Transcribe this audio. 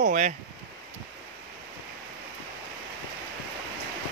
ไหม